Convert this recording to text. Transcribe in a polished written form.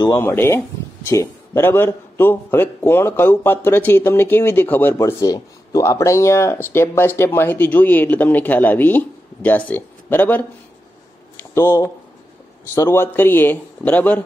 જોવા મળે છે, બરાબર? તો હવે કોણ કયું પાત્ર છે એ તમને કેવી રીતે ખબર પડશે? તો આપણે અહીંયા step by step માહિતી જોઈએ એટલે તમને ખ્યાલ આવી જશે, બરાબર? તો શરૂઆત કરીએ, બરાબર?